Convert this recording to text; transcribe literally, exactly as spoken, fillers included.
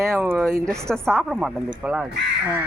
இன்ட்ரெஸ்ட்டாக சாப்பிட மாட்டேங்குது இப்போல்லாம் அது. ஆ.